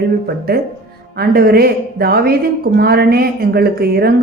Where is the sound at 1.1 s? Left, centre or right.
Right.